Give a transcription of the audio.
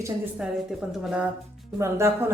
Kitchen दिसणार आहे, ते पण तुम्हाला तुम्हाला दाखवणार.